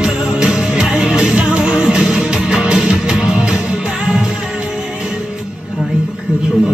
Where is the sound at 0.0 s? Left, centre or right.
Centre.